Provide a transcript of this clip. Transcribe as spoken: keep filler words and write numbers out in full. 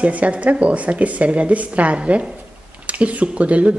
Qualsiasi altra cosa che serve ad estrarre il succo dello